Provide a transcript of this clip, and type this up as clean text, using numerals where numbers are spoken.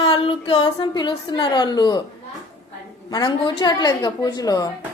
వాళ్ళు కోసం పిలుస్తున్నారు వాళ్ళు, మనం కూర్చోట్లేదుగా పూజలో.